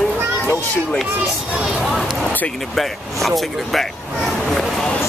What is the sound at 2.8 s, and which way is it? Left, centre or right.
Speech, centre.